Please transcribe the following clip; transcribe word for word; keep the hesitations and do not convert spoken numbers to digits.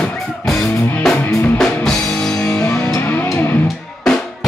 (no speech)